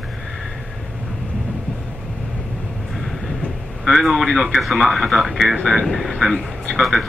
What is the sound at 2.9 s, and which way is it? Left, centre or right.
Vehicle, centre.